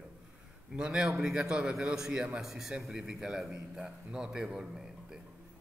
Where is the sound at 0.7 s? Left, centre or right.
Centre.